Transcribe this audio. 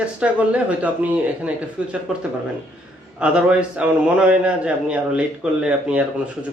চেষ্টা করলে হয়তো আপনি এখানে একটা ফিউচার করতে পারবেন। আদারওয়াইজ আমার মনে হয় না যে আপনি আরো লেট করলে আপনি আর কোনো সুযোগ।